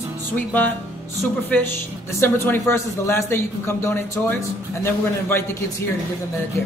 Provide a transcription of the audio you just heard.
Sweetbot, Superfish. December 21st is the last day you can come donate toys, and then we're gonna invite the kids here to give them their gift.